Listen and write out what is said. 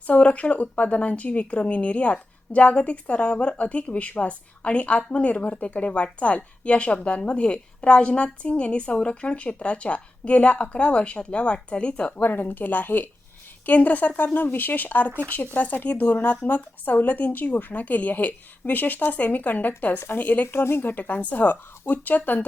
संरक्षण उत्पादनांची विक्रमी निर्यात, जागतिक स्तरावर अधिक विश्वास आणि आत्मनिर्भरतेकडे वाटचाल या शब्दांमध्ये राजनाथ सिंग यांनी संरक्षण क्षेत्राच्या गेल्या 11 वर्षातल्या वाटचालीचं वर्णन केलं आहे. केंद्र सरकारनं विशेष आर्थिक क्षेत्रासाठी धोरणात्मक सवलतींची घोषणा केली आहे. विशेषतः सेमीकंडक्टर्स आणि इलेक्ट्रॉनिक घटकांसह उच्च तंत्र.